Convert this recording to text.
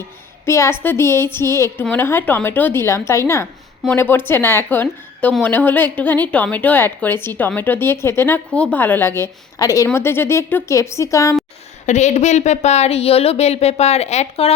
পেঁয়াজ তো দিয়েইছি, একটু মনে হয় টমেটোও দিলাম, তাই না? মনে পড়ছে না এখন। তো মনে হলো একটুখানি টমেটো অ্যাড করেছি। টমেটো দিয়ে খেতে না খুব ভালো লাগে। আর এর মধ্যে যদি একটু capsicum, red bell pepper, yellow bell pepper add করা।